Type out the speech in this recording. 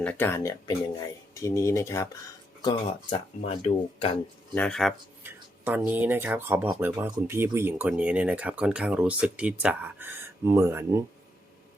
านการณ์เนี่ยเป็นยังไงทีนี้นะครับ ก็จะมาดูกันนะครับ ตอนนี้นะครับขอบอกเลยว่าคุณพี่ผู้หญิงคนนี้เนี่ยนะครับ ค่อนข้างรู้สึกที่จะ เหมือน